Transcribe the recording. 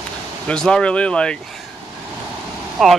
There's not really like